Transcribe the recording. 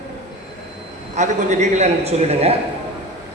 அது கொஞ்சம் டீட்டெயிலாக எனக்கு சொல்லிடுங்க.